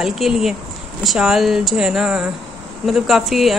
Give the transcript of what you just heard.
के लिए। मिशाल जो है ना मतलब काफ़ी।